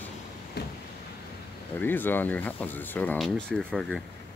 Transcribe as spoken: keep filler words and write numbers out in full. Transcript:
Oh, these are new houses. Hold on, let me see if I can.